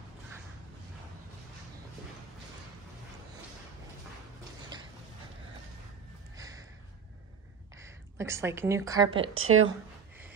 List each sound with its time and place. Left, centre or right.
6.3 s a sound: centre
7.7 s a woman's voice: centre
9.3 s a woman's voice: right